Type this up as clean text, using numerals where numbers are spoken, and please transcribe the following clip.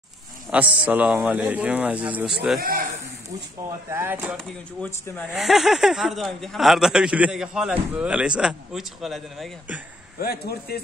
Assalomu alaykum, aziz do'stlar. O'chib qolyapti, tayyor kelguncha o'chdi mana. Har doimgidek. Har doimgidek. Holat bu. Qalaysan? O'chib qoladi, nima gap? Voy, to'rtta.